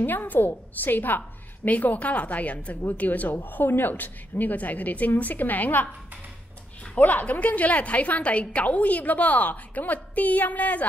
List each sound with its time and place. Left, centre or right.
0.0 s a woman's voice: left
7.0 s a woman's voice: left